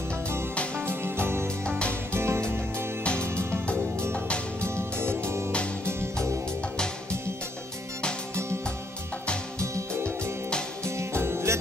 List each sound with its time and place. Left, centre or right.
0.7 s music: right
1.7 s music: centre
2.1 s music: right
3.0 s music: centre
4.6 s music: right
11.0 s music: right